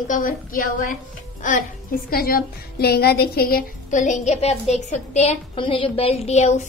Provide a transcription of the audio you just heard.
का वर्क किया हुआ है। और इसका जो आप लहंगा देखेंगे तो लहंगे पे आप देख सकते हैं हमने जो बेल्ट दिया है उस।